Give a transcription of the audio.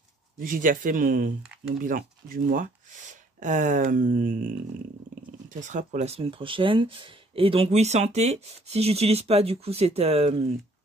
J'ai déjà fait mon bilan du mois. Ça sera pour la semaine prochaine. Et donc oui, santé. Si j'utilise pas du coup cette...